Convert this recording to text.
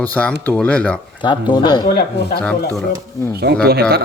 เอาสามตัวเลยเหรอ สามตัวเลย ตัวแล้วปูสามตัวแล้ว สามตัวแล้ว สองตัวให้ตัด